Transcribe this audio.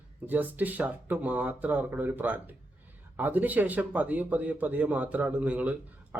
Just shirt മാത്രം ഇറക്കണ ഒരു brand. അതിനുശേഷം പതിയെ പതിയെ പതിയെ മാത്രമാണ് നിങ്ങൾ.